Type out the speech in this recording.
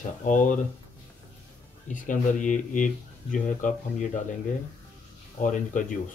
अच्छा, और इसके अंदर ये एक जो है कप हम ये डालेंगे ऑरेंज का जूस।